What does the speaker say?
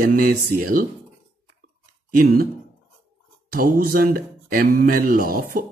NaCl in 1000 ml of